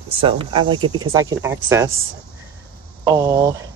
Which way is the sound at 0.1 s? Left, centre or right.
Centre.